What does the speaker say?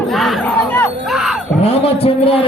Ramachandra.